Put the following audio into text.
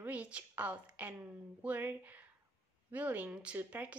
Reached out and were willing to participate.